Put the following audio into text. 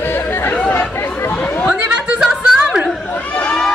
On y va tous ensemble?